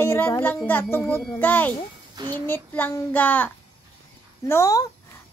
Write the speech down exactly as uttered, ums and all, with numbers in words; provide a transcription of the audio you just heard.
Iran langga tungod kay init langga. No?